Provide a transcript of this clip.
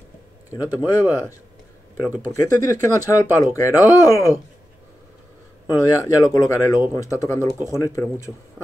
Que no te muevas. Pero que ¿por qué te tienes que enganchar al palo? ¡Que no! Bueno, ya lo colocaré luego, porque está tocando los cojones, pero mucho.